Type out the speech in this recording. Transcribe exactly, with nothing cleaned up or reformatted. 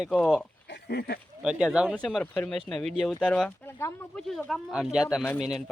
કો અત્યારે જવાનું છે મારે ફરમેશના વિડીયો ઉતારવા. ગામમાં પૂછ્યું તો ગામમાં. આમ જાતા મામીને.